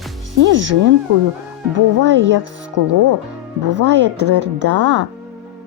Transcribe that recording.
Сніжинкою, буває як скло, буває тверда.